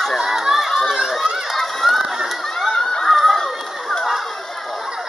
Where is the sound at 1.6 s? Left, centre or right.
Centre.